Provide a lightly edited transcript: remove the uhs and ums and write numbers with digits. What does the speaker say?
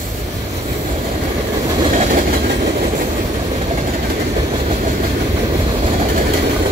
(no speech)